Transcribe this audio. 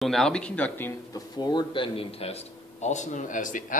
We'll now be conducting the forward bending test, also known as the